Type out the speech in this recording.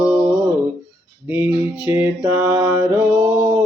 નીચે તારો.